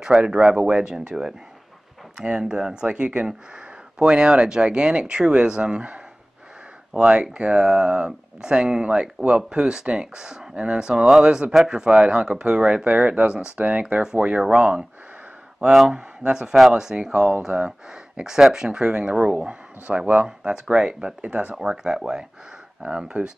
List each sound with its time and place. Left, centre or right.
0.3 s speech: centre
15.9 s speech: centre
21.2 s speech: right
21.5 s speech: centre